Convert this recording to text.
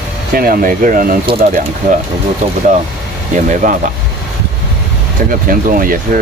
尽量每个人能做到2颗，如果做不到也没办法。这个品种也是。